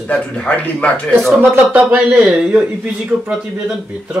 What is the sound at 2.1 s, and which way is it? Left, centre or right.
Speech, centre.